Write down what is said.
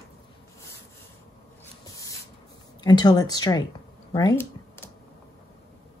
Until it's straight, right?